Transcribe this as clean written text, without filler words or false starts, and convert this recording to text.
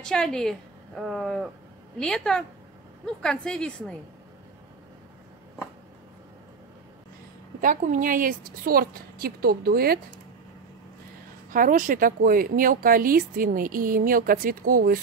Начале лета, ну, в конце весны. Итак, у меня есть сорт Тип-Топ Дуэт. Хороший такой мелколиственный и мелкоцветковый.